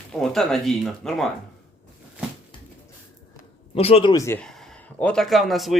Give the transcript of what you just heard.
О, та надійно, нормально. Ну що, друзі, отака в нас.